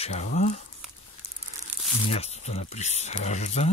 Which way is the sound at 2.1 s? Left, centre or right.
Centre.